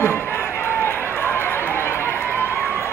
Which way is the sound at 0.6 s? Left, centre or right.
Left.